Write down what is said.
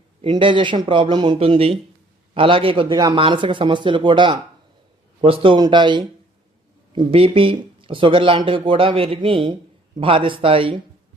Indigestion problem ఉంటుంది. అలాగే కొద్దిగా మానసిక సమస్యలు కూడా వస్తూ ఉంటాయి. బీపీ, షుగర్ లాంటివి కూడా వీరిని బాధిస్తాయి.